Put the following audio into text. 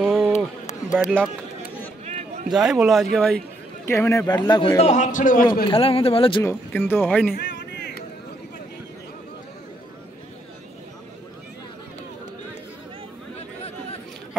ও bad luck, যাই বলো আজকে ভাই কেমনে ব্যাড লাক হয়ে গেল। পুরো খেলার মধ্যে ভালো ছিল কিন্তু হয়নি।